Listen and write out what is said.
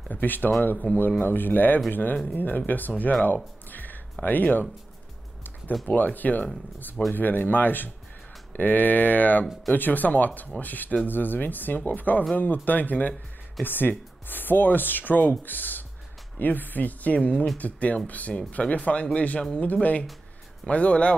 É pistão é como aeronaves leves, né? E na aviação geral. Aí, ó, até pular aqui, ó, você pode ver na imagem. Eu tive essa moto, uma XT225, eu ficava vendo no tanque, né? Esse Four Strokes. E eu fiquei muito tempo, assim, sabia falar inglês já muito bem, mas eu olhava.